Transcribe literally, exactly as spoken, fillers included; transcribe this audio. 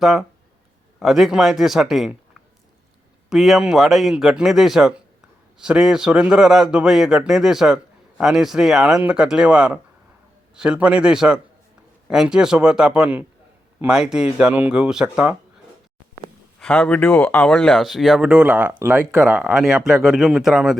आता अधिक माहितीसाठी पी एम वाडई गटनिदेशक, श्री सुरेंद्रराज दुबई गटनिदेशक आणि श्री आनंद कतलेवार शिल्पनिदेशक यांच्यासोबत आपण माहिती जाणून घेऊ शकता. हा व्हिडिओ आवडल्यास या व्हिडिओला लाईक करा आणि आपल्या गरजू मित्रामध्ये.